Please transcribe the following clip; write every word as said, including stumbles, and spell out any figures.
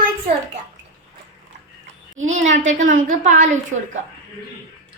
ഒഴിച്ചു കൊടുക്കാം. ഇനി ഇതിനകത്തേക്ക് നമുക്ക് പാലൊഴിച്ച് കൊടുക്കാം.